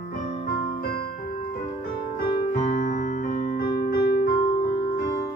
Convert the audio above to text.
(no speech)